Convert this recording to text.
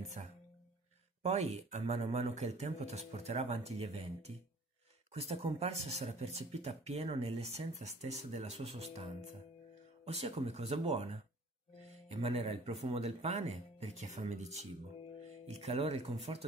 Poi, a mano a mano che il tempo trasporterà avanti gli eventi, questa comparsa sarà percepita appieno nell'essenza stessa della sua sostanza, ossia come cosa buona. Emanerà il profumo del pane per chi ha fame di cibo, il calore e il conforto.